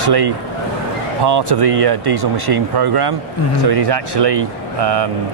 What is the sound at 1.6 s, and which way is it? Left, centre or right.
Speech, right.